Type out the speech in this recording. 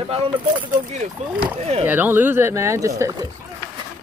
Step out on the boat to go get it, fool. Yeah, don't lose it, man. Just.